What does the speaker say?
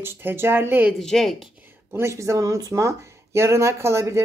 Tecelli edecek. Bunu hiçbir zaman unutma. Yarına kalabilir.